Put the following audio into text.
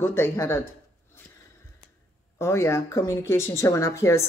Good they had it. Oh yeah, communication showing up here.